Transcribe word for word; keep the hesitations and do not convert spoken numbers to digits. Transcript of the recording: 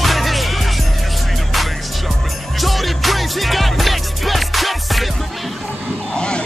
Jody Breeze, he got next best kept secret.